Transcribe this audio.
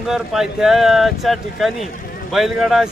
डोंगर पायथ्याच्या ठिकाणी बैलगाडा.